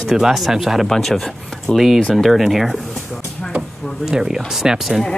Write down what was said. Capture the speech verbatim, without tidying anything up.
Last time, so I had a bunch of leaves and dirt in here. There we go, snaps in.